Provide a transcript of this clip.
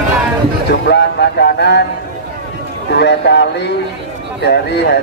Jumlah makanan 2 kali dari.